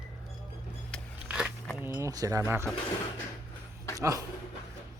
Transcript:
โอ้เสียดายมากครับ เอ้า